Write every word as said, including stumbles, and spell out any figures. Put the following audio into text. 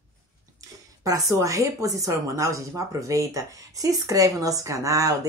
Para sua reposição hormonal, gente, aproveita, se inscreve no nosso canal,